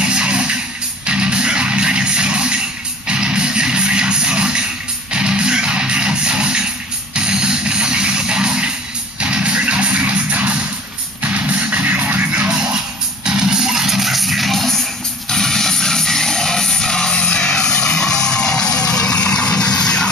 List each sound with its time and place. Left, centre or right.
0.0 s music: centre
12.4 s music: centre